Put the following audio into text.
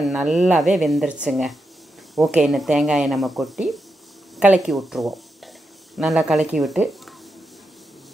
நல்லாவே வெந்துருச்சுங்க. ஓகே, இந்த தேங்காயை நம்ம கொட்டி கலக்கி விட்ருவோம். நல்லா கலக்கி விட்டு.